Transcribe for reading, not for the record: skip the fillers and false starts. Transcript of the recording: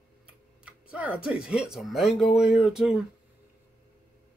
Sorry, I taste hints of mango in here too.